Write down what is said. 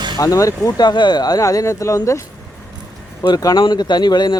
அந்த மாதிரி கூட்டாக அதே நேரத்தில் வந்து ஒரு கணவனுக்கு தனி விளைநிலம்.